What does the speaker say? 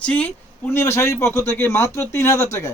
পূর্ণিমা শাড়ির পক্ষ থেকে মাত্র 3000 টাকায়।